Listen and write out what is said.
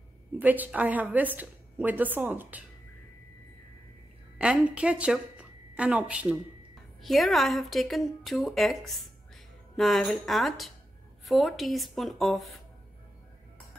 which I have whisked with the salt, and ketchup, and optional. Here I have taken 2 eggs. Now I will add 4 teaspoons of